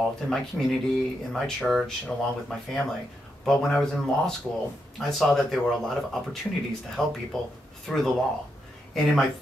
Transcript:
In my community, in my church, and along with my family. But when I was in law school, I saw that there were a lot of opportunities to help people through the law. And in my